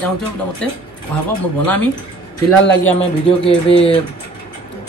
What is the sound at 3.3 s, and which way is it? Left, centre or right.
Speech, centre.